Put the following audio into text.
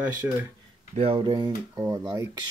Pressure building or like.